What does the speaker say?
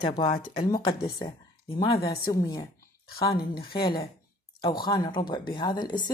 المقدسة. لماذا سمي خان النخيلة أو خان الربع بهذا الاسم؟